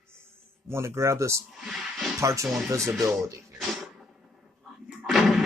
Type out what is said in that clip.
I want to grab this partial invisibility here.